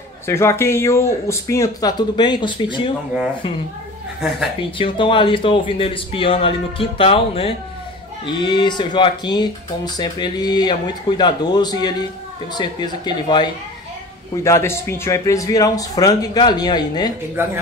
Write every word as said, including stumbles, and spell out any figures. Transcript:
Seu Joaquim, e o, os pintos, tá tudo bem com os pintinhos? Tão bom. Os pintinhos estão ali, estão ouvindo eles piando ali no quintal, né? E seu Joaquim, como sempre, ele é muito cuidadoso e ele, tenho certeza que ele vai cuidar desses pintinhos aí para eles virar uns frango e galinha aí, né?